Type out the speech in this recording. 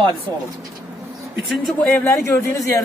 Hadisə olub. Üçüncü, bu evləri gördüyünüz yerdə.